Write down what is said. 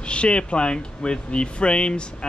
Sheer plank with the frames.